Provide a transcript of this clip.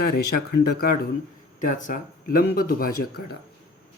रेषाखंड काढून त्याचा लंब दुभाजक काढा.